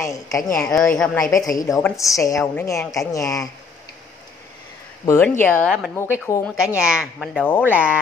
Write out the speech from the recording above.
Cả nhà ơi, hôm nay bé Thủy đổ bánh xèo nữa nghe cả nhà. Bữa đến giờ mình mua cái khuôn cả nhà, mình đổ là.